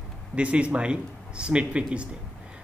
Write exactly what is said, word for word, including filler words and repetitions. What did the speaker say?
This is my Smithwick is there.